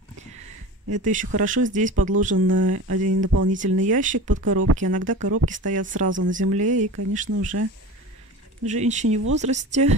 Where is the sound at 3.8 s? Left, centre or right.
Right.